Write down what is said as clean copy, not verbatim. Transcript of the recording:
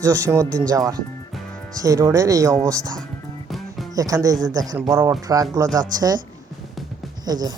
জসিমউদ্দিন যাওয়ার, সেই রোডের এই অবস্থা। এখান দিয়ে যে দেখেন বড় বড় ট্রাকগুলো যাচ্ছে, এই যে।